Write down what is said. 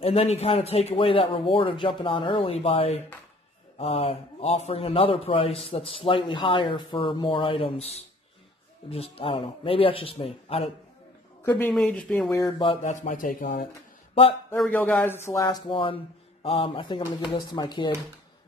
And then you kind of take away that reward of jumping on early by offering another price that's slightly higher for more items. Just, I don't know. Maybe that's just me. Could be me just being weird, but that's my take on it. But there we go, guys. It's the last one. I think I'm going to give this to my kid.